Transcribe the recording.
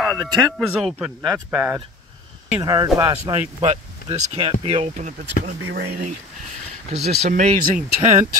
Oh, the tent was open. That's bad. Hard last night, but this can't be open if it's going to be raining, because this amazing tent.